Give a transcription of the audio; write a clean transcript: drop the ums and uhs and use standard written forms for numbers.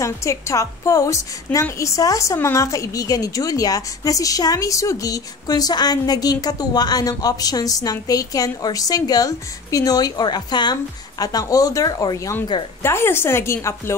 Isang TikTok post ng isa sa mga kaibigan ni Julia na si Shami Sugi kung saan naging katuwaan ng options ng taken or single, Pinoy or AFAM, at ang older or younger. Dahil sa naging upload